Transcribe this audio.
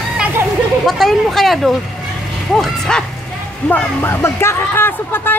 Patayin mo kaya doon. Puta. Magkakakaso pa tayo.